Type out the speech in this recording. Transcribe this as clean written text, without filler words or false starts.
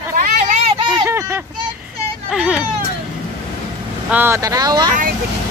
Bye, bye, bye. Oh, tanawa.